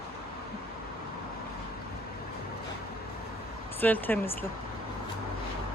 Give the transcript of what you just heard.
Güzel temizle.